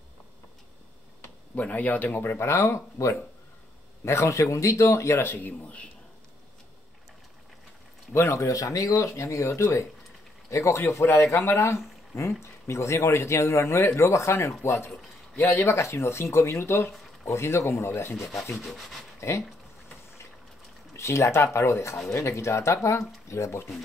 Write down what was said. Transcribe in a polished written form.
Bueno, ahí ya lo tengo preparado. Bueno, me deja un segundito y ahora seguimos. Bueno, queridos amigos y amigas de YouTube, he cogido fuera de cámara. Mi cocina, como le he dicho, tiene de 1 al 9, lo he bajado en el 4. Y ahora lleva casi unos 5 minutos cociendo como lo veas, despacito, ¿eh? Sin la tapa lo he dejado, ¿eh? Le he quitado la tapa y le he puesto un